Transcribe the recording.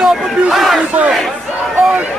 Stop abusing people!